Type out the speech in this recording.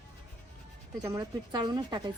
त्याच्यामुळे पीठ चाळूनच टाकायचं.